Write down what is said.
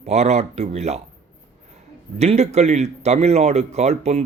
பாராட்டு விழா. திண்டுக்கல்லில் தமிழ்நாடு கால்பந்து.